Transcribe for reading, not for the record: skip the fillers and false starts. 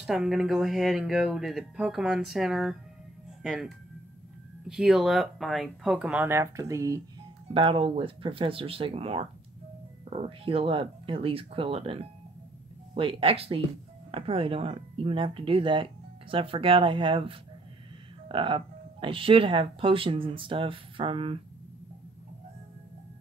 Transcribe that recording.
I'm going to go ahead and go to the Pokemon Center and heal up my Pokemon after the battle with Professor Sycamore. Or heal up at least Quilladin. Wait, actually, I probably don't even have to do that, because I forgot I have, I should have potions and stuff from